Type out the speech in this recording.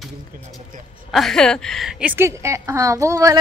इसके हाँ वो वाला।